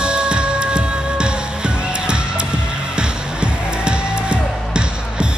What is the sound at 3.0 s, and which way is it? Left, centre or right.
Music, right.